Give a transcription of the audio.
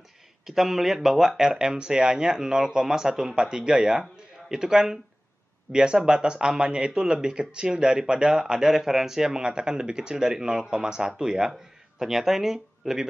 Kita melihat bahwa RMCA-nya 0,143 ya. Itu kan biasa batas amannya itu lebih kecil daripada, ada referensi yang mengatakan lebih kecil dari 0,1 ya. Ternyata ini lebih